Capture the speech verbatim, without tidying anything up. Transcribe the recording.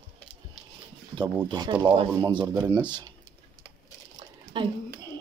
طب وانتوا هتطلعوها بالمنظر ده للناس؟ أيوه.